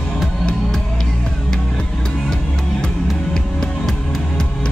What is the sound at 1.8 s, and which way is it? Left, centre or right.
Music, centre.